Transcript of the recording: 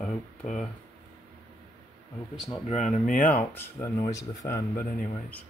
I hope it's not drowning me out, that noise of the fan, but anyways.